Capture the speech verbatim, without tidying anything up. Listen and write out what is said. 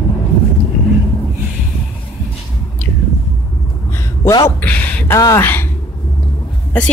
Well, uh, let's see.